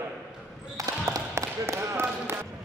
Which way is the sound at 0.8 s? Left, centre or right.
Right.